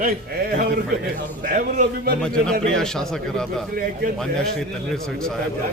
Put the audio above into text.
ನಮ್ಮ ಜನಪ್ರಿಯ ಶಾಸಕರಾದ ಮಾನ್ಯ ಶ್ರೀ ತನ್ವೀರ್ ಸೇಠ್ ಸಾಹೇಬರು.